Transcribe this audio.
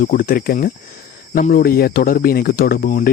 கொடுத்துருக்கேங்க. நம்மளுடைய தொடர்பு எனக்கு தொடர்பு கொண்டு.